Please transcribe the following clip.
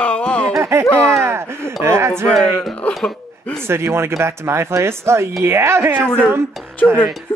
Oh, yeah, that's right. So do you want to go back to my place? Oh, yeah, handsome. Junior, Junior,